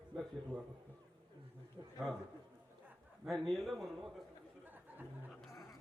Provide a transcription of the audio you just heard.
लक्ष ठेवा फक्त. हा, नाही नेलं म्हणून हो, तसं.